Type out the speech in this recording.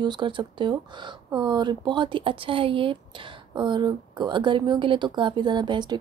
Use कर सकते हो और बहुत ही अच्छा है ये, और गर्मियों के लिए तो काफ़ी ज़्यादा बेस्ट है।